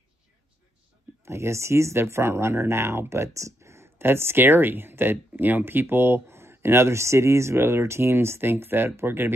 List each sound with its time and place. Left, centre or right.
1.2 s speech: right